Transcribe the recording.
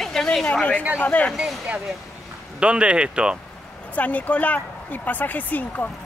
Que vengan a ver. ¿Dónde es esto? San Nicolás y pasaje 5.